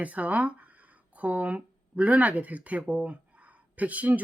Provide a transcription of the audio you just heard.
곧 물러나게 될 테고 백신.